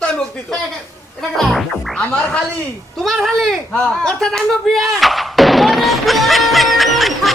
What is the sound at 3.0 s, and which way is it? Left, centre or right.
Music, centre.